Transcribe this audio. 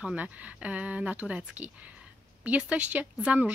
Na turecki. Jesteście zanurzeni.